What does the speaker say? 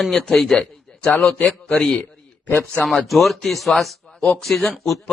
થઈ જાય. ચાલો તે કરીએ. ફેફસામાં જોરથી શ્વાસ, ઓક્સિજન ઉત્પન્ન.